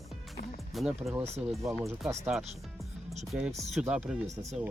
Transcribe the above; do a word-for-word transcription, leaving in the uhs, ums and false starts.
Мене пригласили два мужика старших, щоб я їх сюди привіз, на це.